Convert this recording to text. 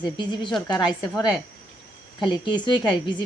যে বিজেপি সরকার আইসে পরে খালি কিছুই খাই বিজেপি।